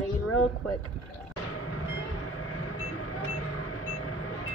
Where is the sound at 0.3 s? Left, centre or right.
Left.